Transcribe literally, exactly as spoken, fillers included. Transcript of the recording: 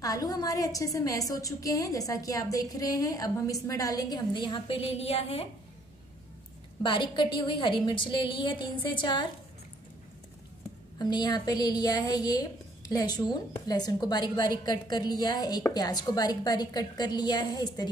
आलू हमारे अच्छे से मैश हो चुके हैं, जैसा कि आप देख रहे हैं। अब हम इसमें डालेंगे, हमने यहाँ पे ले लिया है बारीक कटी हुई हरी मिर्च ले ली है तीन से चार। हमने यहाँ पे ले लिया है ये लहसुन, लहसुन को बारीक बारीक कट कर लिया है। एक प्याज को बारीक बारीक कट कर लिया है। इस तरीके।